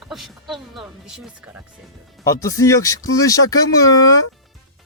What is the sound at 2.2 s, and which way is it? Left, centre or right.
Speech, left.